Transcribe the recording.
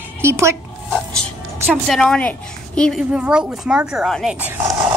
He put something on it. He wrote with marker on it.